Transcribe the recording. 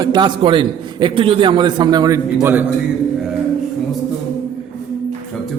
Class করেন, একটু যদি আমাদের সামনে আমাদের বলেন। আমাদের সমস্ত সবচেয়ে।